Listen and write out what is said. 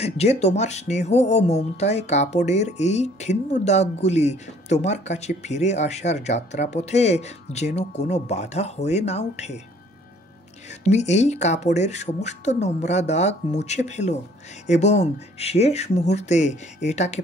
যে তোমার স্নেহ ও মমতায় কাপড়ের এই ক্ষীণ দাগগুলি তোমার কাছে ফিরে আসার যাত্রাপথে যেন কোনো বাধা হয়ে না ওঠে। তুমি এই কাপড়ের সমস্ত নোংরা দাগ মুছে ফেলো এবং শেষ মুহূর্তে এটাকে।